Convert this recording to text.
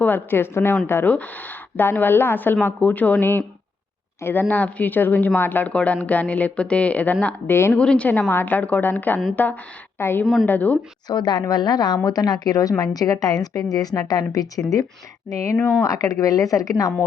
Work చేస్తూనే ఉంటారు. దానివల్ల అసలు మాకు కూర్చొని ఏదన్నా ఫ్యూచర్ గురించి మాట్లాడుకోవడానికి కానీ, లేకపోతే ఏదన్నా దేని గురించి అయినా మాట్లాడుకోవడానికి అంత టైం ఉండదు. సో దానివల్ల రాముతో నాకు ఈరోజు మంచిగా టైం స్పెండ్ చేసినట్టు అనిపించింది. నేను అక్కడికి వెళ్ళేసరికి నా